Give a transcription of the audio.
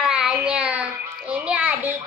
Ini adik.